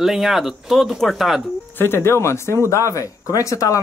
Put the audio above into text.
Lenhado, todo cortado. Você entendeu, mano? Você tem que mudar, velho. Como é que você tá lá?